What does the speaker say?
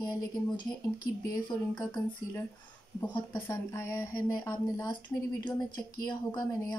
लेकिन मुझे इनकी बेस और इनका कंसीलर बहुत पसंद आया है। मैं आपने लास्ट मेरी वीडियो में चेक किया होगा, मैंने।